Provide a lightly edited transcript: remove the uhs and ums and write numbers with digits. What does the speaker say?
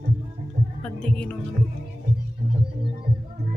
ಪದ್ಯ ಕೇನೊಂದುಂಡು.